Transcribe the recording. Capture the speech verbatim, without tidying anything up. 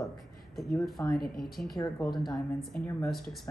That you would find in eighteen karat gold and diamonds in your most expensive.